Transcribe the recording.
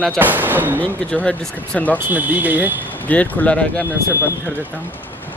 चाहते तो लिंक जो है डिस्क्रिप्शन बॉक्स में दी गई है। गेट खुला रह गया, मैं उसे बंद कर देता हूँ।